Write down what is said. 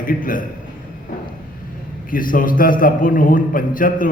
सांगितलं की संस्था स्थापन होऊन 75.